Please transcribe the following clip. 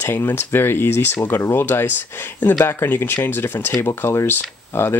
Very easy. So we'll go to roll dice. In the background, you can change the different table colors.